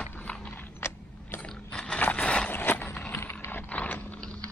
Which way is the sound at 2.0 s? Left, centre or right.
Left.